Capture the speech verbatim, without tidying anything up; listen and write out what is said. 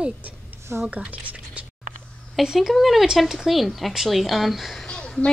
Oh God, he's scratching. I think I'm gonna attempt to clean, actually. Um, I might.